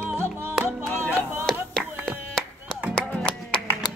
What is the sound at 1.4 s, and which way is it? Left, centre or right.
Clapping, centre.